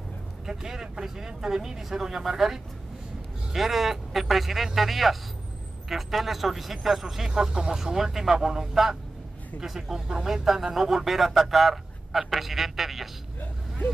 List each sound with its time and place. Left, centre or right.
0.5 s speech: centre
7.2 s speech: centre